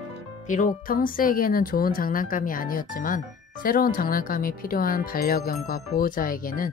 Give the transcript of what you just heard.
비록 텅스에게는 좋은 장난감이 아니었지만 새로운 장난감이 필요한 반려견과 보호자에게는